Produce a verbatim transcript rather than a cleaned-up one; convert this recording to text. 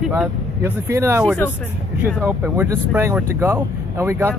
But Josephine and I were just She's open. Yeah. She's open. We're just spraying where to go, and we got.